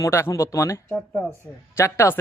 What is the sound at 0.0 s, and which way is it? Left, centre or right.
A man's voice, left.